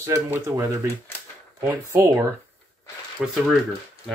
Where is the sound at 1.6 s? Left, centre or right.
Right.